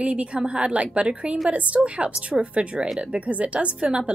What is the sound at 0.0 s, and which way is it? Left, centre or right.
Speech, right.